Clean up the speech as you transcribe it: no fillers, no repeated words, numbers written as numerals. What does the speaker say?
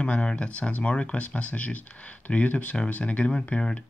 Manner that sends more request messages to the YouTube service in a given period.